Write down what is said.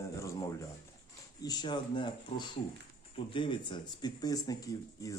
Розмовляти. І ще одне прошу, хто дивиться з підписників і